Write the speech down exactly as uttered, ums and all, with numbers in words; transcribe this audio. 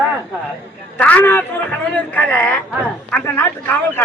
தானாசுர கடவுள் இருக்காத, அந்த நாட்டு காவல்.